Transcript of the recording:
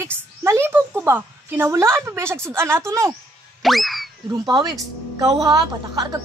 Nalibog ko ba? Kinawalaan pa ba siya sudan ato no? Pero, Dudong Pawix, ikaw ha, patakar kag.